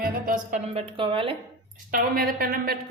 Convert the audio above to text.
మీద దోశ పెనం పెట్టుకోవాలి. స్టవ్ మీద పెనం.